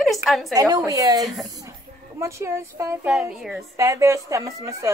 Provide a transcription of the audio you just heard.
Finish answer your question. Anyways, how much years? 5 years? 5 years. 5 years time I see myself.